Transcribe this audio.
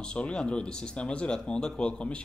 კონსოლი Android-ის სისტემაზე, რა თქმა უნდა, Qualcomm-ის.